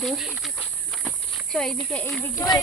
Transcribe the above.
চ এইদিকে, এই দিক।